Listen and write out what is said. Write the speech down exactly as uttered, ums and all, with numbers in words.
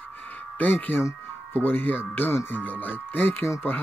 Thank him for what he has done in your life. Thank him for how